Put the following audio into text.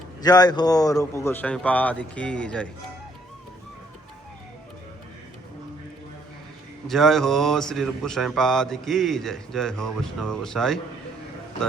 জয় হো রূপ গোস্বামী পাদ কি জয়। জয় হো শ্রী রূপ গোস্বামী পাদ কি জয়। জয় হো বৈষ্ণব গোসাই।